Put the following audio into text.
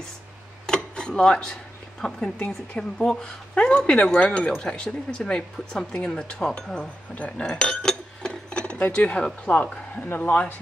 Light pumpkin things that Kevin bought. They might be an Aromamelt actually. I think they maybe put something in the top. Oh, I don't know. But they do have a plug and a light.